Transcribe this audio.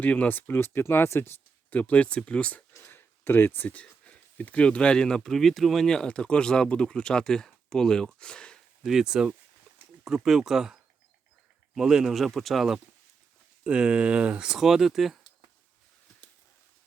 У нас плюс 15, в теплиці плюс 30. Відкрив двері на провітрювання, а також зараз буду включати полив. Дивіться, крупивка малини вже почала сходити.